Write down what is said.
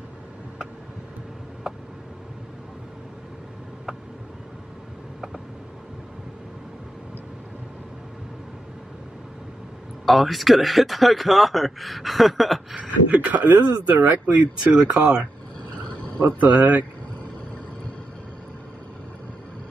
Oh, he's gonna hit that car. The car. This is directly to the car. What the heck?